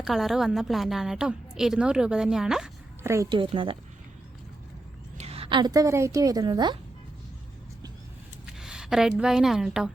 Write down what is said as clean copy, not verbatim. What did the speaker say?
Colour വന്ന plant ആണ് കേട്ടോ. 200 രൂപ തന്നെയാണ് റേറ്റ് വരുന്നത്. അടുത്ത വെറൈറ്റി വരുന്നത് റെഡ് വൈനാണ് കേട്ടോ.